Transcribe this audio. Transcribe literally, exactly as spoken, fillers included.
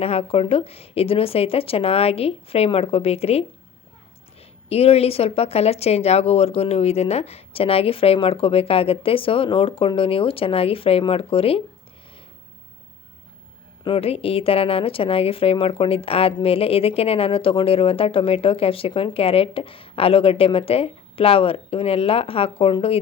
ಹಾಕ್ಕೊಂಡು ಇದನ್ನು ಸಹಿತ ಚೆನ್ನಾಗಿ ಫ್ರೈ ಮಾಡ್ಕೋಬೇಕ್ರಿ. ಈರುಳ್ಳಿ ಸ್ವಲ್ಪ ಕಲರ್ ಚೇಂಜ್ ಆಗೋವರೆಗೂ ನೀವು ಇದನ್ನು ಚೆನ್ನಾಗಿ ಫ್ರೈ ಮಾಡ್ಕೋಬೇಕಾಗತ್ತೆ. ಸೊ ನೋಡಿಕೊಂಡು ನೀವು ಚೆನ್ನಾಗಿ ಫ್ರೈ ಮಾಡ್ಕೋರಿ. ನೋಡಿರಿ, ಈ ಥರ ನಾನು ಚೆನ್ನಾಗಿ ಫ್ರೈ ಮಾಡ್ಕೊಂಡಿದ್ದು ಆದಮೇಲೆ ಇದಕ್ಕೇ ನಾನು ತೊಗೊಂಡಿರುವಂಥ tomato, capsicum, carrot, ಆಲೂಗಡ್ಡೆ ಮತ್ತು ಫ್ಲವರ್ ಇವನ್ನೆಲ್ಲ ಹಾಕ್ಕೊಂಡು.